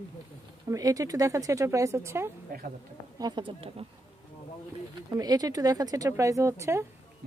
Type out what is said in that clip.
আমি এটা একটু দেখাচ্ছি, এটার প্রাইস হচ্ছে 1000 টাকা। 1000 টাকা। আমি এটা একটু দেখাচ্ছি, এটার প্রাইস হচ্ছে।